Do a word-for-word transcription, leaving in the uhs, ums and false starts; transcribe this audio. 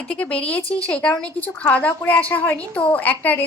থেকে বেরিয়েছি সেই কারণে কিছু খাওয়া দাওয়া করে আসা হয়নি, তো একটা।